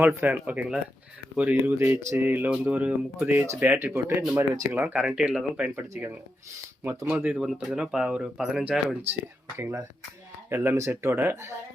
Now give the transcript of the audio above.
Fan ஓகேங்களா. ஒரு 20 H இல்லை வந்து ஒரு 30 H battery போட்டு இந்த மாதிரி வச்சுக்கலாம். கரண்ட்டே இல்லாதவங்க பயன்படுத்திக்கோங்க. மொத்தமாக வந்து இது வந்து பார்த்தீங்கன்னா ஒரு 15,000 வந்துச்சு ஓகேங்களா, எல்லாமே செட்டோட.